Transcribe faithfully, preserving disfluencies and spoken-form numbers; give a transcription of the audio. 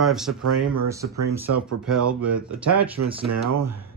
Supreme or Supreme Self-Propelled with attachments now.